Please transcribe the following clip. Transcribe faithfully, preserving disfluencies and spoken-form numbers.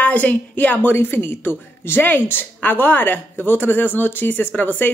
E amor infinito. Gente, agora eu vou trazer as notícias para vocês.